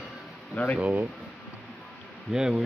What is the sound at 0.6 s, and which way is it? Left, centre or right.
Speech, left.